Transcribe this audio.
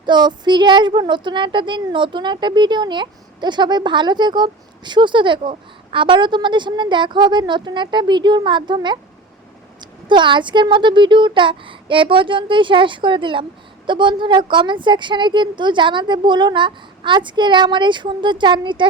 তো ফিরে আসবো নতুন একটা দিন, নতুন একটা ভিডিও নিয়ে। তো সবাই ভালো থেকো, সুস্থ থেকো। আবারও তোমাদের সামনে দেখা হবে নতুন একটা ভিডিওর মাধ্যমে। তো আজকের মতো ভিডিওটা এ পর্যন্তই শেষ করে দিলাম। তো বন্ধুরা, কমেন্ট সেকশানে কিন্তু জানাতে ভুলো না আজকের আমার এই সুন্দর জার্নিটা।